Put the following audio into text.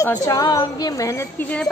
अच्छा, ये मेहनत की।